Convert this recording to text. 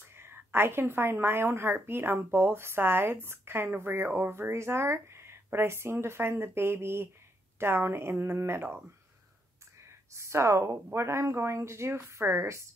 I can find my own heartbeat on both sides, kind of where your ovaries are, but I seem to find the baby down in the middle. So what I'm going to do first